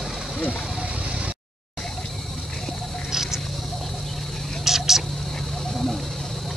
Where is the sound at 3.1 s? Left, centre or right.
Centre.